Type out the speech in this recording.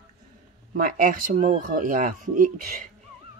Maar echt, ze mogen, ja.